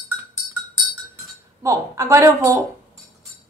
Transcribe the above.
Bom, agora eu vou